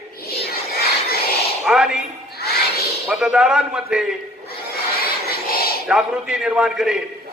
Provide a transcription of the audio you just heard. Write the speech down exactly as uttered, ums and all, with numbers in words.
आणि मतदारांमध्ये जागृती निर्माण करेल.